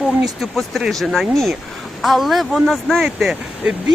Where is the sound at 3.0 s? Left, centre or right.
Centre.